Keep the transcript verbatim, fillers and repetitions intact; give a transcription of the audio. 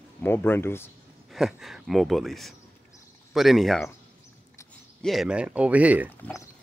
More brindles, more bullies. But anyhow, yeah, man, over here.